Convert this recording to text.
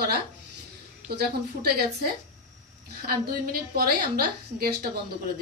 করা। তো যখন ফুটে গেছে আর 2 মিনিট পরেই আমরা গ্যাসটা বন্ধ করে দেব।